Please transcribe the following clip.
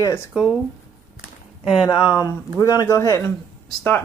At school, and we're gonna go ahead and start.